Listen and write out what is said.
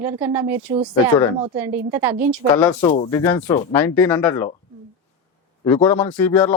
కన్నా మీరు చూస్తే ఇది చూడండి. అర్థమవుతుందండి, ఇంత తగ్గించి. కలర్స్, డిజైన్స్ 1900 లో. ఇది కూడా మనకి సిబిఆర్ లో.